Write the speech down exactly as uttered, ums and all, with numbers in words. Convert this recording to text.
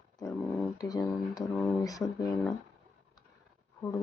तर मग त्याच्यानंतर मग मी सगळ्यांना फोडून.